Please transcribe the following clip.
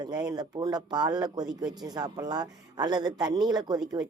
இந்த பூண்டை பாலில் கொதிக்க வச்சு சாப்பிட்லாம், அல்லது தண்ணியில் கொதிக்க வச்சு.